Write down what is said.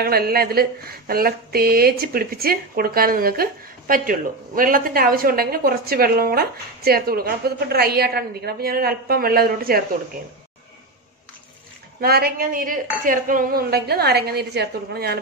എല്ലാം ഇതിൽ നല്ല തേച്ച് പിടിപ്പിച്ച് കൊടുക്കാനും നിങ്ങൾക്ക് പറ്റുള്ളൂ. വെള്ളത്തിന്റെ ആവശ്യം ഉണ്ടെങ്കിൽ കുറച്ച് വെള്ളം കൂടെ ചേർത്ത് കൊടുക്കണം. അപ്പോൾ ഇതിപ്പോൾ ഡ്രൈ ആയിട്ടാണ് ഇരിക്കുന്നത്. അപ്പോൾ ഞാനൊരു അല്പം വെള്ളം അതിലോട്ട് ചേർത്ത് കൊടുക്കുകയാണ്. നാരങ്ങ നീര് ചേർക്കണമെന്നുണ്ടെങ്കിൽ നാരങ്ങ നീര് ചേർത്ത് കൊടുക്കണം.